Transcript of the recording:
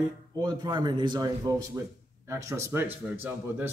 All the primary needs are involved with extra space. For example, this